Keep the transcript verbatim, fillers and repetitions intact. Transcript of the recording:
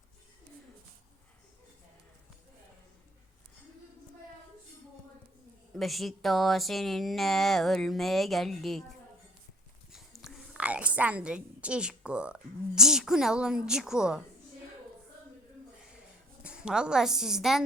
Beşiktaş seninle ölmeye geldik. Alexander Cişko. Cişko ne oğlum, Ciko. Vallahi sizden.